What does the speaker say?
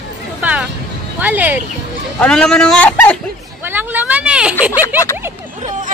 Ano ba? Wallet. Anong laman ng wallet? Walang laman eh.